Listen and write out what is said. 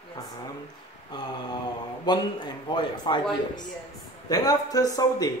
Yes. One employer 5 years. Yes. Then after Saudi.